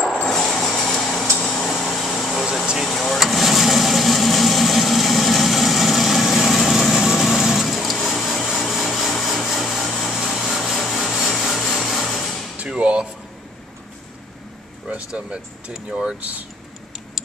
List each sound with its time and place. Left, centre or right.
0.3 s a sound: centre
1.8 s air conditioning: centre
2.9 s vehicle: centre
12.6 s music: centre
15.0 s speech: centre